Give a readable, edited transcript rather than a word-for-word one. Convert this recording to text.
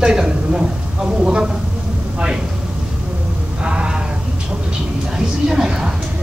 えたんだけども、あ、もう分かった。はい。ああ、ちょっと君やりすぎじゃないか。